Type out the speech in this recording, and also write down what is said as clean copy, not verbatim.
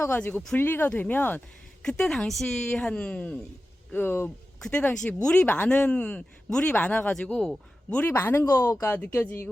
가지고 분리가 되면 그때 당시 물이 많아가지고 물이 많은 거가 느껴지고.